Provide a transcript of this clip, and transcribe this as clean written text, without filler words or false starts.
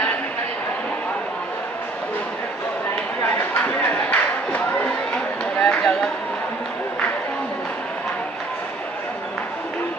Jalan.